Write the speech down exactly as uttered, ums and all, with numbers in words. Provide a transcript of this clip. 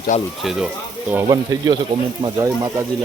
ચાલુ જ છે. જો, તો હવન થઈ ગયો છે. કોમેન્ટમાં જય માતાજી.